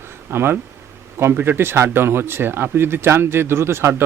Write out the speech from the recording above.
আমার কম্পিউটারটি শাটডাউন হচ্ছে। আপনি যদি চান যে দ্রুত শাটডাউন